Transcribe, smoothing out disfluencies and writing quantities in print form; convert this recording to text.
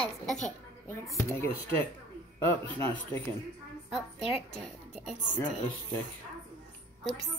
Okay. Make it stick. Make it stick. Oh, it's not sticking. Oh, there it did. It's Yeah, it stick. Oops.